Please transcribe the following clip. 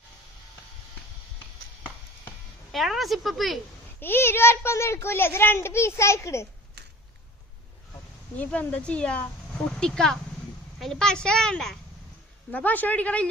എടാ സിപ്പപ്പ്. ഈ 20 ഉറുപ്പൊന്നും എടുക്കൂല, ഇത് രണ്ട് പീസ് ആയിക്കണ്. നീ ഇപ്പൊ എന്താ ചെയ്യാ? ഒട്ടിക്ക. അതിന് പശ വേണ്ടേ? എന്നാ പശ മേടിക്കണം.